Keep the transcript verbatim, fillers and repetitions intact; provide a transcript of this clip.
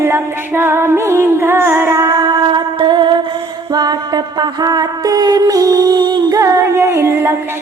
लक्ष्मी घरात. वाट पाहते मी ग येईल.